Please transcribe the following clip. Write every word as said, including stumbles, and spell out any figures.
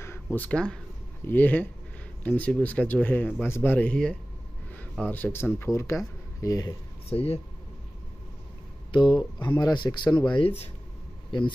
उसका ये है, एमसीबी उसका जो है बस बार यही है, और सेक्शन फोर का ये है, सही है। तो हमारा section wise M.